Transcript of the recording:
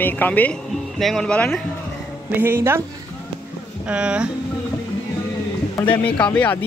මේ කඹේ දැන් ඔන්න බලන්න මෙහෙ ඉඳන් දැන් මේ කඹේ.